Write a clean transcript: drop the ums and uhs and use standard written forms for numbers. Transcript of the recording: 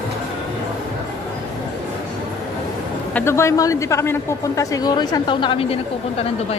At Dubai Mall, hindi pa kami nagpupunta. Siguro isang taon na kami hindi nagpupunta ng Dubai.